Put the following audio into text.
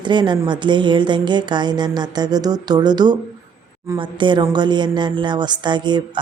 ನಾನು ಮೊದಲೇ ಹೇಳ್ದಂಗೆ ಕಾಯಿನನ್ನು ತೆಗೆದು ತೊಳೆದು ಮತ್ತು ರಂಗೋಲಿಯನ್ನೆಲ್ಲ ಹೊಸ್ದಾಗಿ.